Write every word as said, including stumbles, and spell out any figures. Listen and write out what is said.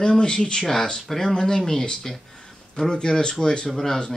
Прямо сейчас, прямо на месте. Руки расходятся в разные.